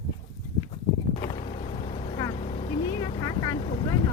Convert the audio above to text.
ค่ะ ทีนี้นะคะการปลูกด้วยหน่อ